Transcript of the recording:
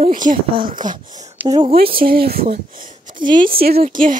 Руке палка, в другой телефон, в третьей руке.